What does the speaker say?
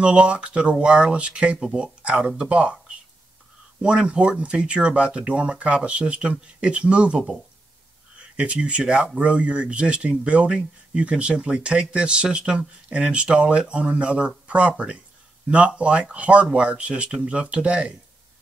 The locks that are wireless capable out of the box. One important feature about the Dormakaba system, it's movable. If you should outgrow your existing building, you can simply take this system and install it on another property, not like hardwired systems of today.